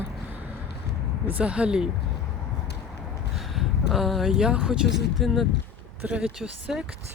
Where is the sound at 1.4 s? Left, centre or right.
Centre.